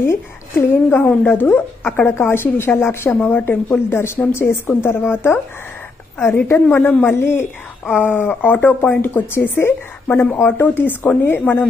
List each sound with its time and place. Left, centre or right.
0.0 s a woman's voice: left
8.1 s a woman's voice: left